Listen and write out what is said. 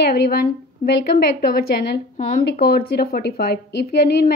Everyone, welcome back to our channel Home Decor 045. If you are new in my